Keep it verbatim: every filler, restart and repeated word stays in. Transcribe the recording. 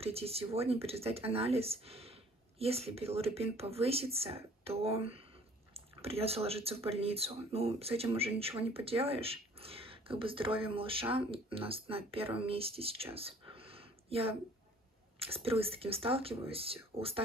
Прийти сегодня, пересдать анализ. Если билирубин повысится, то придется ложиться в больницу. Ну, с этим уже ничего не поделаешь. Как бы здоровье малыша у нас на первом месте сейчас. Я впервые с таким сталкиваюсь. У